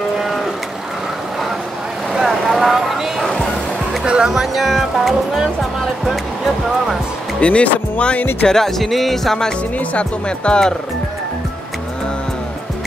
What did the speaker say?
Nah, kalau ini kedalamannya palungan sama lebar tingginya berapa, Mas? Ini semua, ini jarak sini sama sini 1 meter. Nah.